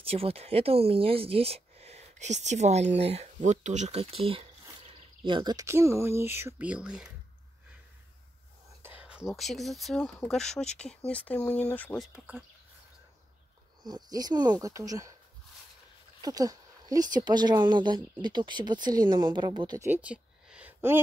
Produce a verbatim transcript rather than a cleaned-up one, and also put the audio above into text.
Вот это у меня здесь фестивальные. Вот тоже какие ягодки, но они еще белые. Вот. Флоксик зацвел в горшочке. Места ему не нашлось пока. Вот здесь много тоже. Кто-то листья пожрал, надо битоксибациллином обработать, видите? У меня